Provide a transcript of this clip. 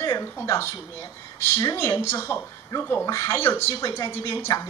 的人碰到鼠年，10年之后，如果我们还有机会在这边讲。